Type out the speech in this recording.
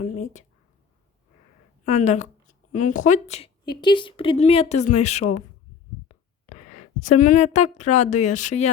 Медь. Надо, ну, хоч якісь предмети знайшов. Це мене так радує, що я.